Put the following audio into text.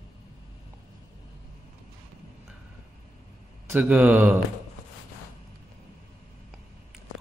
这个。